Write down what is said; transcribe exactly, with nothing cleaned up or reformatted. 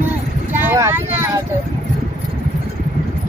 Abo.